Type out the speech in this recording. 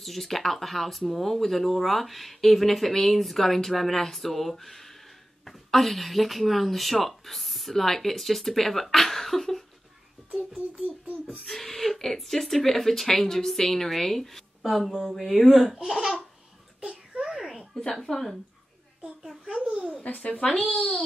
To just get out the house more with Alora, even if it means going to M&S or, I don't know, looking around the shops. Like, it's just a bit of a it's just a bit of a change of scenery. Bumblebee. Is that fun? That's so funny. That's so funny.